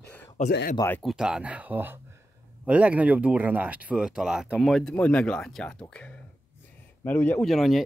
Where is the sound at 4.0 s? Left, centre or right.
Centre.